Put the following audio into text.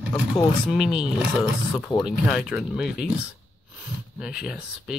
Of course, Minnie is a supporting character in the movies. You know, she has